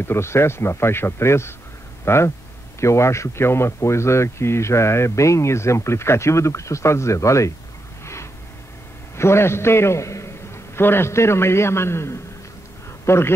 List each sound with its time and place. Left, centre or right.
0.0 s speech: left
8.0 s a sound: left
9.1 s a man's voice: left